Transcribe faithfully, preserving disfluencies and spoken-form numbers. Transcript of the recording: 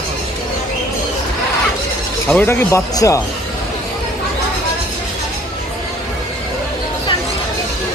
আর ওইটা কি বাচ্চা?